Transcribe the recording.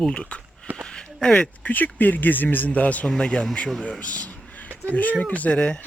Bulduk. Evet, küçük bir gezimizin daha sonuna gelmiş oluyoruz. Görüşmek üzere.